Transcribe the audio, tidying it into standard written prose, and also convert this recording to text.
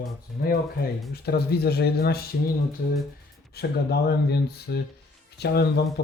No i okej, już teraz widzę, że 11 minut przegadałem, więc chciałem Wam